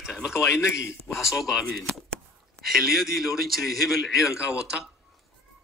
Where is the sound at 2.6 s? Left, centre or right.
Centre.